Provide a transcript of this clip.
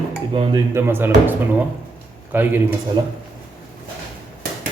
இப்போ வந்து இந்த மசாலா மிக்ஸ் பண்ணுவோம், காய்கறி மசாலா.